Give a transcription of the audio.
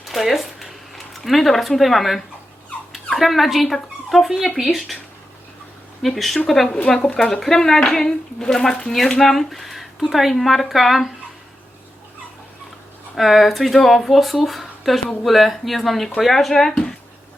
To jest. No i dobra, co tutaj mamy? Krem na dzień, tak, Tofi, nie piszcz. Nie pisz, szybko tak wam pokażę. Krem na dzień, w ogóle marki nie znam. Tutaj marka coś do włosów, też w ogóle nie znam, nie kojarzę.